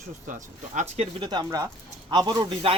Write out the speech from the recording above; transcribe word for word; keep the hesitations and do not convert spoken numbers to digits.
সুস্থ আছেন। তো আজকের ভিডিওতে আমরা আবারও ডিজাইন।